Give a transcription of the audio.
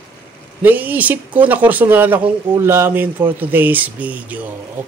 Naiisip ko na kursunada akong ulamin for today's video.